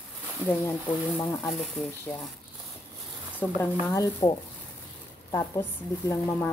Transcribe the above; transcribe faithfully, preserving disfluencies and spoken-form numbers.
Ganyan po yung mga alocasia. Sobrang mahal po. Tapos biglang mama.